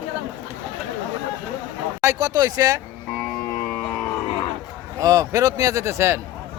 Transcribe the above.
ভাই কত হয়েছে? ও ফেরত নিয়ে যেতেছেন।